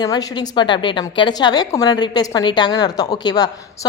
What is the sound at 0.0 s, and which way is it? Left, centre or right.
A woman's voice, centre.